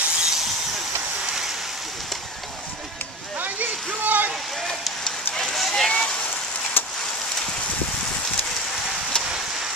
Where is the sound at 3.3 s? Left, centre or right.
Right.